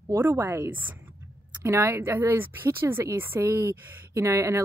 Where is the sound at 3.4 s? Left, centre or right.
Right.